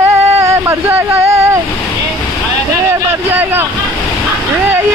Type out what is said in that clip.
मर जाएगा, ए मर जाएगा। ए।